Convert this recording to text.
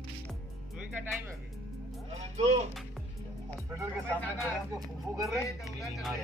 का टाइम है। हॉस्पिटल के सामने खड़े होकर फूफू कर रहे हैं। बीमार।